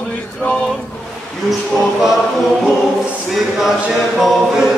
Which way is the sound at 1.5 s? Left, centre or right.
Centre.